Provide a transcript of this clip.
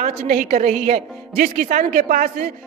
जांच नहीं कर रही है। जिस किसान के पास